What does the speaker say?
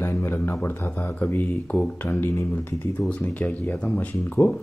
Line में लगना पड़ता था, कभी कोक ठंडी नहीं मिलती थी। तो उसने क्या किया था, मशीन को।